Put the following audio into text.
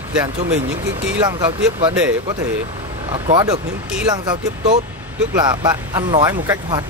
Rèn cho mình những cái kỹ năng giao tiếp, và để có thể có được những kỹ năng giao tiếp tốt, tức là bạn ăn nói một cách hoạt.